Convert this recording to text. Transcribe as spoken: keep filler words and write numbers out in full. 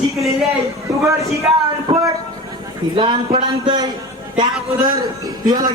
शिकलेली आहे, तू घर शिका अनपट. तिला अनपड आणतोय, त्या अगोदर तुझ्या.